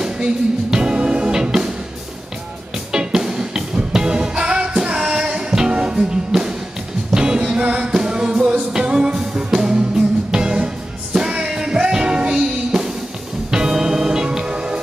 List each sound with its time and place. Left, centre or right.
0.0 s music: centre
2.9 s music: centre
6.3 s music: centre